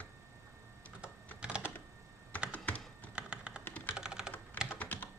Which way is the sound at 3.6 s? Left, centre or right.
Left.